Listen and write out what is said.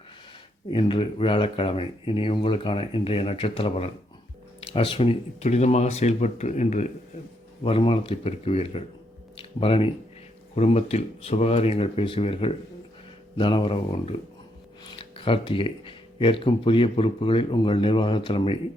இன்று வியாழக்கிழமை. இனி உங்களுக்கான இன்றைய நட்சத்திர பலன். அஸ்வினி, துரிதமாக செயல்பட்டு இன்று வருமானத்தை பெருக்குவீர்கள். பரணி, குடும்பத்தில் சுபகாரியங்கள் பேசுவீர்கள். தனவரவு உண்டு. கார்த்திகை, ஏற்கும் புதிய பொறுப்புகளில் உங்கள் நிர்வாக திறமை.